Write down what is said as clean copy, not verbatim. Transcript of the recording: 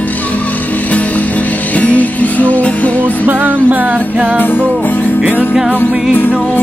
Y tus ojos van marcando el camino.